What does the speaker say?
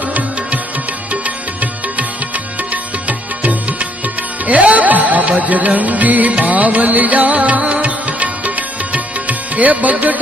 એ Bajrangi બાવલિયા, એ બગડ.